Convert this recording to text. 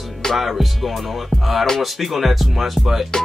Virus going on. I don't want to speak on that too much, but